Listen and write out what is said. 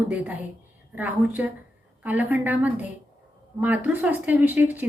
देत आहे. राहूच्या कालखंडामध्ये मातृस्वास्थ्याविषयक.